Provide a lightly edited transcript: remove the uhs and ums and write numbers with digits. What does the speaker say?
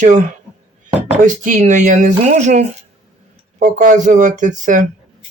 Що постійно я не зможу показувати це.